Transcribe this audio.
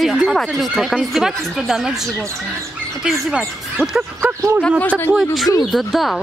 Издевательство. Абсолютно. Это издевательство, да, над животными. Это издевательство. Вот как можно такое чудо, да.